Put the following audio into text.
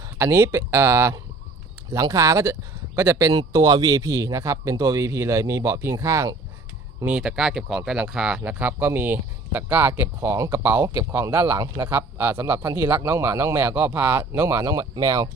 อันนี้เป็น หลังคาก็จะเป็นตัว VIP นะครับ เป็นตัว VIP เลยมีเบาะพิงข้าง มีตะกร้าเก็บของใต้หลังคานะครับ ก็มีตะกร้าเก็บของกระเป๋าเก็บของด้านหลังนะครับสำหรับท่านที่รักน้องหมาน้องแมวก็พาน้องหมาน้องแมว